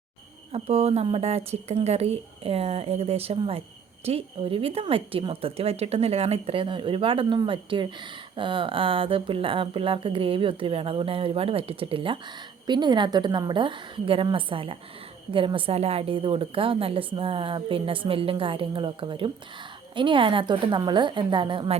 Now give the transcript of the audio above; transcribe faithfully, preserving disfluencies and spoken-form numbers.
അപ്പോൾ നമ്മുടെ ചിക്കൻ കറി ഏകദേശം വറ്റി, ഒരുവിധം വറ്റി, മൊത്തത്തിൽ വറ്റിയിട്ടൊന്നുമില്ല. കാരണം ഇത്രയൊന്നും ഒരുപാടൊന്നും വറ്റി അത് പിള്ള പിള്ളേർക്ക് ഗ്രേവി ഒത്തിരി വേണം, അതുകൊണ്ട് ഞാൻ ഒരുപാട് വറ്റിച്ചിട്ടില്ല. പിന്നെ ഇതിനകത്തോട്ട് നമ്മുടെ ഗരം മസാല ഗരം മസാല ആഡ് ചെയ്ത് കൊടുക്കുക. നല്ല പിന്നെ സ്മെല്ലും കാര്യങ്ങളൊക്കെ വരും. ഇനി അതിനകത്തോട്ട് നമ്മൾ എന്താണ്?